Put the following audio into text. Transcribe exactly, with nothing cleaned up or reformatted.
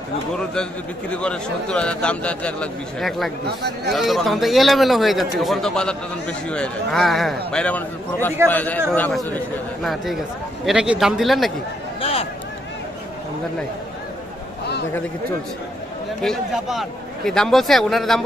কিন্তু গরুটা যদি বিক্রি করে সত্তর হাজার, দাম চাচ্ছে এক লাখ বিশ হাজার। এক লাখ বিশ, তখন তো এলোমেলো হয়ে যাচ্ছে। তখন তো বাজারটা তখন বেশি হয়ে যায়। হ্যাঁ হ্যাঁ, বাইরে মানুষের প্রকাশ পাওয়া যায়, দাম বেশি হয়ে যায়। না ঠিক আছে। এটা কি দাম দিলেন নাকি? না, দাম দেন নাই, দেখা দেখি চলছে। কি কি দাম বলছে ওনার? দাম।